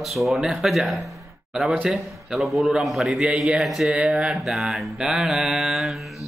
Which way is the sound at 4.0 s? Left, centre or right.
Centre.